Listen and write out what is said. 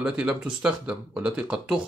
التي لم تستخدم والتي قد.